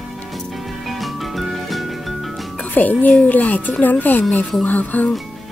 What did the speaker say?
Có vẻ như là chiếc nón vàng này phù hợp hơn.